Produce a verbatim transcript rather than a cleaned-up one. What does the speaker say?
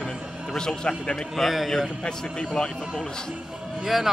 And the results academic, but you're Yeah, yeah. competitive people, aren't you, footballers? Yeah, no.